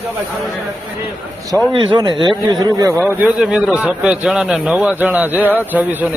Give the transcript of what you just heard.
2621 રૂપિયા ભાવ થયો છે મિત્રો. સફેદ ચણા ને નવા ચણા છે આ 2600.